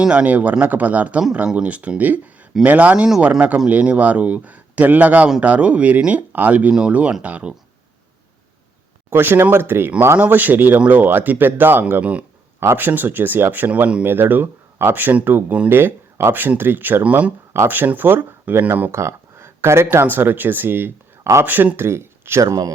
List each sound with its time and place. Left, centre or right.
0.0 s speech: centre
9.0 s speech: right
14.0 s speech: right
18.9 s speech: right
21.8 s speech: right
22.4 s speech: right